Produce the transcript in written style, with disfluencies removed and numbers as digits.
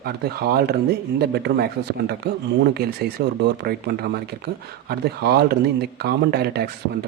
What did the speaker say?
அடுத்து ஹால் இருந்து இந்த பெட்ரூம் ஆக்சஸ் பண்ணுறதுக்கு 3 கேல் சைஸில் ஒரு டோர் ப்ரொவைட் பண்ணுற மாதிரி இருக்குது. அடுத்து ஹால் இருந்து இந்த common toilet access பண்ணுற.